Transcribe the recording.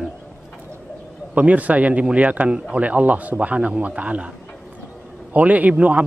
Pemirsa yang dimuliakan oleh Allah Subhanahu wa taala. Oleh Ibnu